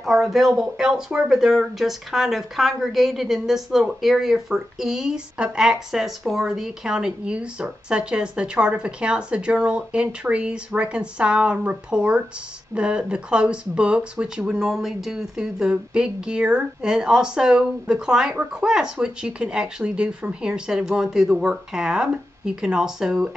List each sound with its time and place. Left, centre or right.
0.0 s speech: centre